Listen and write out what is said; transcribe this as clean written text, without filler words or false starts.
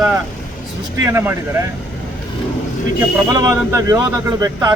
ಸೃಷ್ಟಿಯನ್ನು ಮಾಡಿದ್ದಾರೆ. ಇದಕ್ಕೆ ಪ್ರಬಲವಾದಂಥ ವಿರೋಧಗಳು ವ್ಯಕ್ತ.